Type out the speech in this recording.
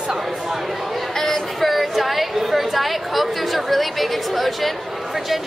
And for Diet Coke, there's a really big explosion. For ginger.